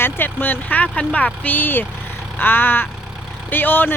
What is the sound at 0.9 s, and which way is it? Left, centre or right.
Speech, centre.